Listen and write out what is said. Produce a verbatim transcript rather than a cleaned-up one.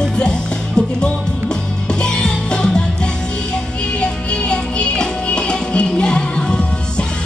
ぜポケモンゲットだぜ。いえいえいえいえいえいえ。